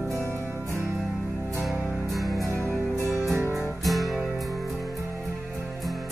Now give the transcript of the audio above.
(no speech)